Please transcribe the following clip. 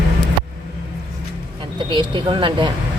ఎంత టేస్టీగా ఉందంటే.